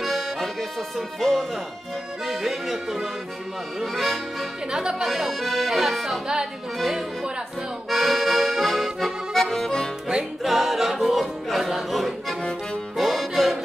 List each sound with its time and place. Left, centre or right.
0.0 s accordion: centre
2.2 s music: centre
3.8 s speech: centre
4.6 s music: centre
5.0 s speech: centre
7.9 s accordion: centre
10.0 s music: centre